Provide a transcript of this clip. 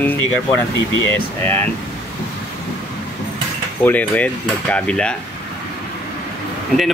Sticker po ng TBS. Ayan. Kulay red, magkabila. And then,